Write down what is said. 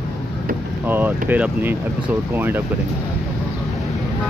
और फिर अपने एपिसोड को वाइंड अप करेंगे।